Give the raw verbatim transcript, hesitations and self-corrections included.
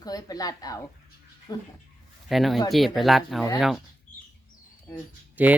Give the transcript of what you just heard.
เคยไปลัดเอา ให้น้องแอนจี้ไปรัดเอาพี่น้อง เออ เจ